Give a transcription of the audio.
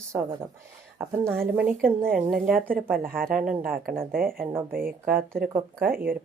സ്വാഗതം. അപ്പം 4 മണിക്ക് ഇന്ന് എണ്ണയില്ലാത്തൊരു പലഹാരമാണ് ഉണ്ടാക്കുന്നത്. എണ്ണ ഉപയോഗിക്കാത്തവർക്കൊക്കെ ഈ ഒരു